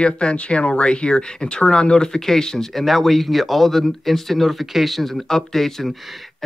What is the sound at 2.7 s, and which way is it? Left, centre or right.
Speech, centre.